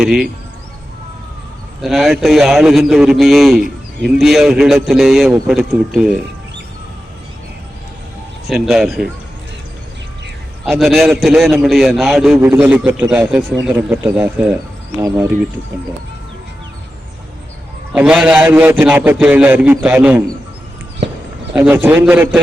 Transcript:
இந்த நாட்டை ஆளுகின்ற உரிமையை இந்தியர்களிடத்திலேயே ஒப்படைத்துவிட்டு சென்றார்கள். அந்த நேரத்திலே நம்முடைய நாடு விடுதலை பெற்றதாக, சுதந்திரம் பெற்றதாக நாம் அறிவித்துக் கொண்டோம். அவ்வாறு 1947 அறிவித்தாலும் அந்த சுதந்திரத்தை